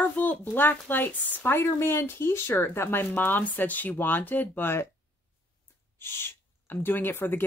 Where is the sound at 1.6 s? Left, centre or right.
Left.